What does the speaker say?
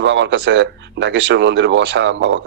বাবার কাছে ঢাকেশ্বরী মন্দিরে বসা, বাবাকে।